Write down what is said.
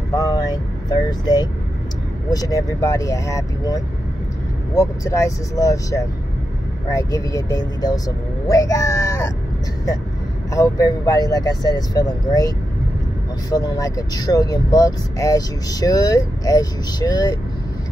Divine Thursday. Wishing everybody a happy one. Welcome to the Isis Love Show, where I give you your daily dose of wake up. I hope everybody, like I said, is feeling great. I'm feeling like a trillion bucks, as you should, as you should.